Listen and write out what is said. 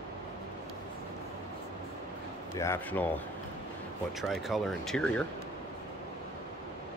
The optional, what, tricolor interior.